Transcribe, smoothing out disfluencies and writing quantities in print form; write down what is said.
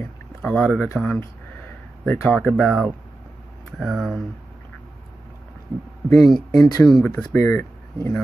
A lot of the times they talk about being in tune with the spirit.